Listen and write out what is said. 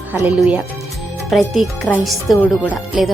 హల్లెలూయా. ప్రతి క్రైస్తవుడు కూడా లేదా.